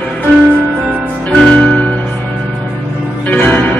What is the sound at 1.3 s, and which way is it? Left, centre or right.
Music, centre.